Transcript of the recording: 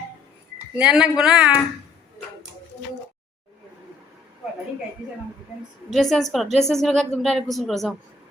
নেন লাগবো না। ড্রেস চেঞ্জ করো, ড্রেস চেঞ্জ করে একদম ডাইরেক্ট গোসল করে যাও।